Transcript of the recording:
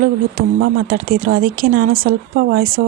ತುಂಬ ಮಾತಾಡ್ತಿದ್ರು, ಅದಕ್ಕೆ ನಾನು ಸ್ವಲ್ಪ ವಾಯ್ಸ್.